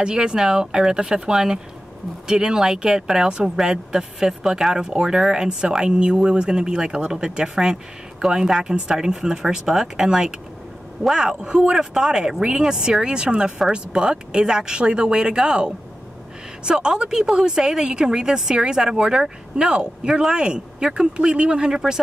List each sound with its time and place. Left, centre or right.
0.0 s a woman's voice: right
8.9 s a woman's voice: centre